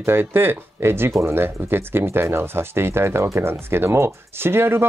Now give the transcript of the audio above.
いただいて、事故のね、受付みたいなのをさせていただいたわけなんですけども、シリアル番